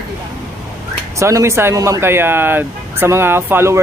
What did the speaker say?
So ano mensahe mo, ma'am, kaya sa mga followers?